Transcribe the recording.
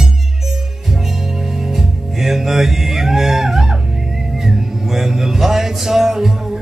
In the evening, when the lights are low.